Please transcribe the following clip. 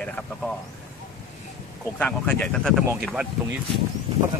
นะครับ แล้วก็ โครงสร้างค่อนข้างใหญ่ถ้าจะมองเห็นว่าตรงนี้ค่อนข้าง